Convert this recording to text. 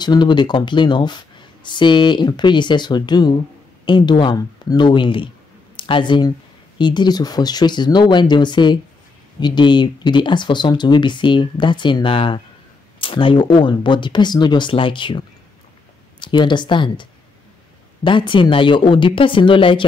Tinubu dey complain of, say im predecessor do, im do am knowingly. As in, he did it to frustrate us. No, when they will say you dey ask for something wey be say that thing na your own, but the person no just like you. You understand? That thing na your own. The person no like you.